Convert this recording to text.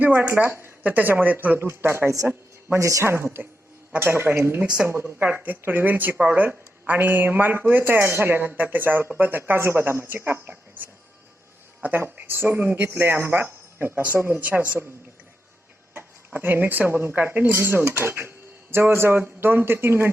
वाटला तर त्याच्यामध्ये थोडं दूध टाकायचं, म्हणजे छान होते. आता हो का, हे मिक्सरमधून काढते. थोडी वेलची पावडर आणि मालपुवे तयार झाल्यानंतर त्याच्यावर काजू बदामाचे काप टाकायचे. आता हो, सोलून घेतलंय आंबा, हो का, सोलून छान सोलून घेतलंय. आता हे मिक्सरमधून काढते आणि भिजवून ठेवते जवळजवळ 2 ते 3 घंटे.